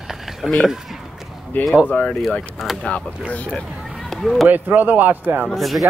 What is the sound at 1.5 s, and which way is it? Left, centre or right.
Speech, left.